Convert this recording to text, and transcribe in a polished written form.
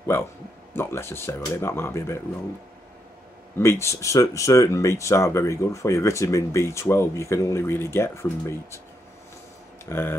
Well, not necessarily, that might be a bit wrong. Meats, certain meats are very good for you. Vitamin B12 you can only really get from meat.